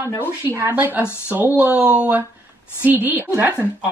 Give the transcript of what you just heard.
I know she had like a solo CD. Oh, that's an